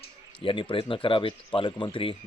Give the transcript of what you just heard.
यांनी प्रयत्न करावेत. पालकमंत्री.